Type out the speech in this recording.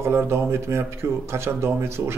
Davom etmayapti-ku, qachon davom etsa o'sha.